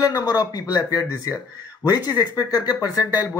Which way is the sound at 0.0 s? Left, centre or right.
Left.